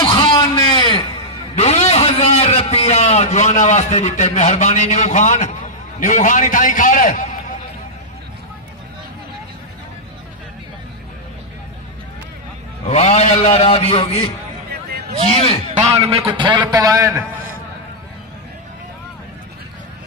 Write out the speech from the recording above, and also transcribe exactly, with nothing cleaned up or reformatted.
खान ने दो हजार रुपया जवाना वास्ते दिते, मेहरबानी न्यू खान। न्यू खान इथाई खड़। वाह अल्लाह राजी होगी। जीवे खान में को फूल पवाएन।